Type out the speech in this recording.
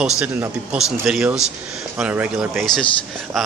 Posted, and I'll be posting videos on a regular basis.